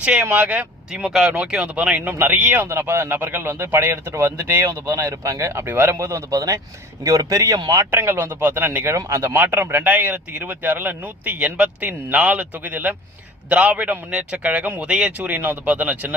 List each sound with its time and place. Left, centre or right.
0.0 s a man's voice: centre
2.0 s speech: right
2.6 s speech: right
5.6 s speech: right
6.3 s speech: right
7.9 s speech: right
11.3 s a man's voice: centre
14.8 s a man's voice: centre